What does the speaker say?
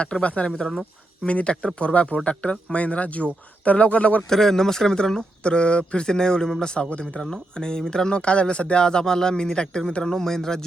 Tractor बसणार आहे मित्रांनो, mini tractor 4x4 tractor Mahindra Jio. तर लवकर लवकर. तर नमस्कार मित्रांनो, तर फिरसे नवे व्हिडिओ आपलं स्वागत आहे मित्रांनो. आणि मित्रांनो, काय झालं, सध्या आज आम्हाला मिनी ट्रॅक्टर मित्रांनो महिंद्रा.